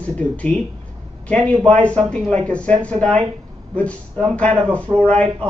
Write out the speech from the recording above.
Sensitive teeth. Can you buy something like a Sensodyne with some kind of a fluoride?